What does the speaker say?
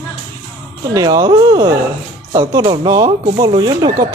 Koj niam, tawm tuaj nraum no, kuv muaj lus yuav nrog koj.